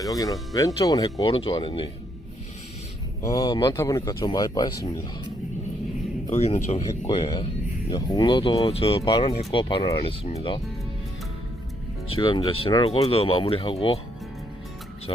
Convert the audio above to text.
여기는 왼쪽은 했고 오른쪽 안 했네. 아, 많다 보니까 좀 많이 빠졌습니다. 여기는 좀 했고, 예. 홍로도 저 반은 했고 반은 안 했습니다. 지금 이제 신한울 골드 마무리하고.